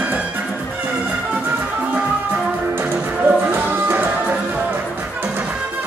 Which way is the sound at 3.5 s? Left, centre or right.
Right.